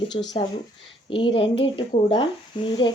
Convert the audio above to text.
చూసావు. ఈ రెండింటి కూడా నీదే.